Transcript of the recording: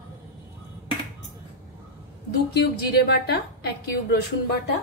2 cube জিরে বাটা, 1 cube রসুন বাটা।